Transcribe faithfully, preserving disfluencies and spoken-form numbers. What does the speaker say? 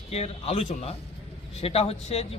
আজকের আলোচনা সেটা হচ্ছে যে।